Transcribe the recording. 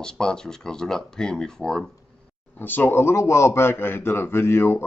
Sponsors because they're not paying me for them. And so a little while back I had done a video